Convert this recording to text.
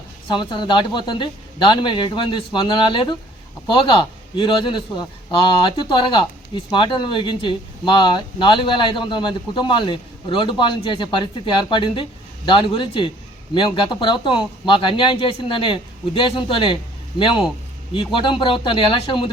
సంవత్సరం దాటిపోతుంది. దాని మీద ఎటువంటి స్పందన లేదు. పోగా ఈ రోజున అతి త్వరగా ఈ స్మార్ట్ బిగించి మా 4500 మంది కుటుంబాలని రోడ్డు పాలన చేసే పరిస్థితి ఏర్పడింది. దాని గురించి మేము గత ప్రభుత్వం మాకు అన్యాయం చేసిందనే ఉద్దేశంతోనే మేము ఈ కూటమి ప్రభుత్వాన్ని ఎలక్షన్ ముందు.